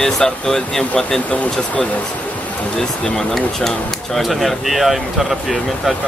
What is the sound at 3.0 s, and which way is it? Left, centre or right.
Speech, centre.